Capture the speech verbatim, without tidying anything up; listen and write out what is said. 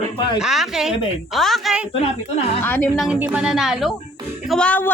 Five, Okay. seven. Okay. Ito na, ito na. Anim nang hindi mananalo. Kawawa.